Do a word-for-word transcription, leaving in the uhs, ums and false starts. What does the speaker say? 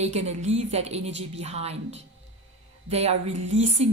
They're gonna leave that energy behind. They are releasing.